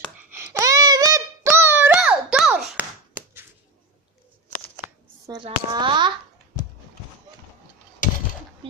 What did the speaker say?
Evet, doğru. Dur. Sıra.